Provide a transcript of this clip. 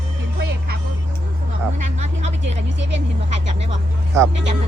เห็นพ่อเอกขับรถ ครับ มื้อนั้นเนาะที่เขาไปเจอกันอยู่เซเว่นเห็นบ่ค่ะจำได้บ่ ครับ จะจำ